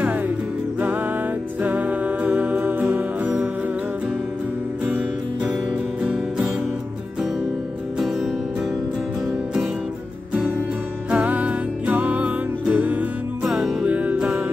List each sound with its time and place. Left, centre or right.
1.6 s music: right
6.0 s music: centre
11.1 s music: right
13.4 s music: centre
13.8 s music: right